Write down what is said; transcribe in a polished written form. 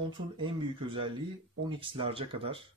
Montun en büyük özelliği 10x large'a kadar.